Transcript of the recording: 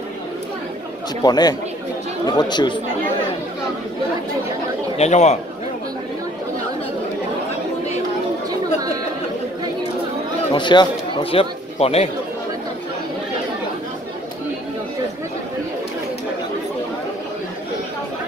Tsis pom nej, nyuam qhuav tshwm. Nyob nyob mas. Zoo siab, zoo siab pom nej.